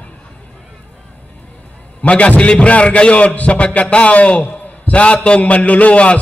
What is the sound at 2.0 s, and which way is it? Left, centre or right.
A man's voice, left.